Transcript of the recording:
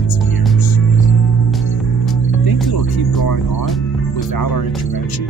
Of years. I think it'll keep going on without our intervention.